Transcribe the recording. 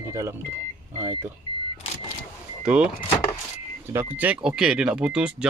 Di dalam tu. Itu. Tu. Sudah aku cek, okey, dia nak putus.